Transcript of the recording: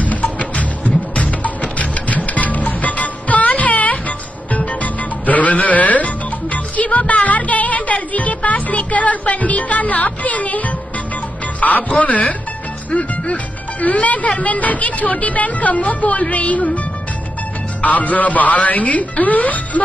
कौन है? धर्मेंद्र है? जी वो बाहर गए हैं दर्जी के पास निकर और बंडी का नाप देने। आप कौन है? मैं धर्मेंद्र की छोटी बहन कम्मो बोल रही हूँ। आप जरा बाहर आएंगी?